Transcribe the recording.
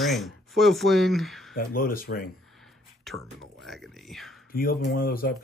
Ring. Foil Fling. That Lotus ring. Terminal Agony. Can you open one of those up?